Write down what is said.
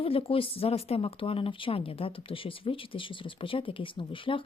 Для когось зараз тема актуальна навчання, да? Тобто щось вивчити, щось розпочати, якийсь новий шлях.